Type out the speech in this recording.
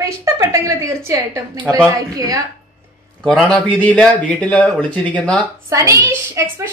ഇഷ്ടപ്പെട്ടെങ്കിൽ തീർച്ചയായിട്ടും നിങ്ങൾ ലൈക്ക് ചെയ്യുക. കൊറോണ ഭീതിയില് വീട്ടില് ഒളിച്ചിരിക്കുന്ന സനീഷ്.